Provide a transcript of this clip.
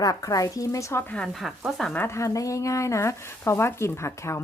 หรับใครที่ไม่ชอบทานผักก็สามารถทานได้ง่าย ๆ นะ เพราะว่ากลิ่นผักแคล